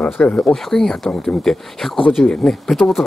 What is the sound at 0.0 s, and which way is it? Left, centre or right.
Speech, left.